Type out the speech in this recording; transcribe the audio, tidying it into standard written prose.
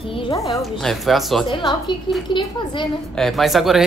Já Elvis. É, foi a sorte. Sei lá o que ele queria fazer, né? É, mas agora